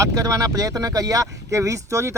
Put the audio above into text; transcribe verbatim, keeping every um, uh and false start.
વાત કરવાના પ્રયત્ન કર્યા કે વીજ ચોરી.